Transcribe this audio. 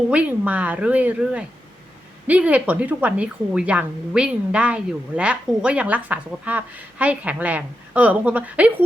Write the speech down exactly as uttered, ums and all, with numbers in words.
วิ่งมาเรื่อยๆ นี่คือเหตุผลที่ทุกวันนี้ครูยังวิ่งได้อยู่ และครูก็ยังรักษาสุขภาพให้แข็งแรง เออบางคนว่าเฮ้ยครู